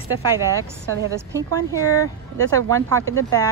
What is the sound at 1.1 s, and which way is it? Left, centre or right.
Speech, centre.